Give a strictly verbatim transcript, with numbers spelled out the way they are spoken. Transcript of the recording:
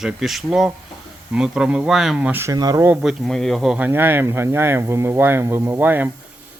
Вже пішло. Ми промиваємо, машина робить, ми його ганяємо, ганяємо, вимиваємо, вимиваємо.